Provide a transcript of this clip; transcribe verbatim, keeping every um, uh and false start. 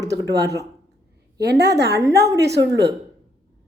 கொடுத்துக்கிட்டு வர்றோம். ஏன்னா அது அல்லாஹ்வுடைய சொல்லு.